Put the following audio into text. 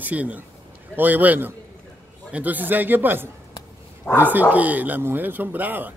Sí, no. Oye, bueno, entonces, ¿sabe qué pasa? Dicen que las mujeres son bravas.